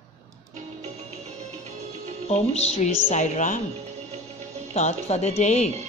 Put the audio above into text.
Om Shri Sai Ram. Thought for the day.